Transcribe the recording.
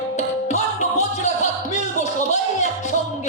হানবো বজ্রাঘাত, মিলবো সবাই একসঙ্গে।